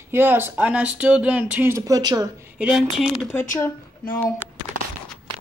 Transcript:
Yes, and I still didn't change the picture. You didn't change the picture? No.